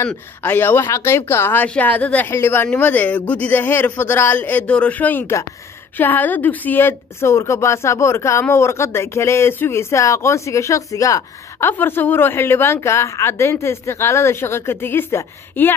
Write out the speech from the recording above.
Ayaa waxaa qayb ka ahaa shahaadada xildhibaannimada ee guddida heer federaal ee doorashooyinka, shahaado dugsiyeed, sawirka baasaboorka ama warqada kale ee sugaysa aqoonsiga shakhsiga, afar sawir oo xildhibaanka ah, caddaynta istiqaalada shaqo ka tegista iyo.